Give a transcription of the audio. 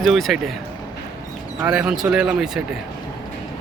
যে ওই সাইডে, আর এখন চলে এলাম এই সাইডে।